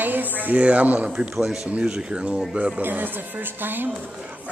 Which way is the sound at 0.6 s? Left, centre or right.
Right.